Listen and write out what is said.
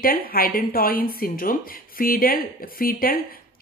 Hydantoin syndrome, fetal